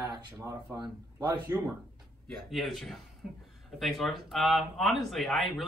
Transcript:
Action, a lot of fun, a lot of humor. Yeah, that's true. Thanks, Orvis. Honestly, I really.